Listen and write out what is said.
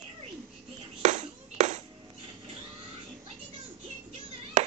They are so deaf. What did those kids do to that?